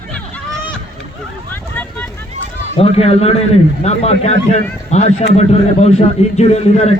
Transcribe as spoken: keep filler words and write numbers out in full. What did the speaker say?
Okay, ಅಲ್ಲಿ ನೋಡಿ, ಇಲ್ಲಿ ನಮ್ಮ ಕ್ಯಾಪ್ಟನ್ ಆಶಾ ಭಟ್ ಅವರಿಗೆ ಬಹುಶಃ ಇಂಜುರಿಯಲ್ಲಿ ಇದ್ದಾರೆ.